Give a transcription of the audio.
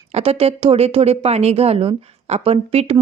आता त्यात थोडे थोडे पाणी घालून आपण पीठ.